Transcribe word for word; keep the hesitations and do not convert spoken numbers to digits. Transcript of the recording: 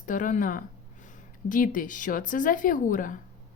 Сторона. Діти, що це за фігура?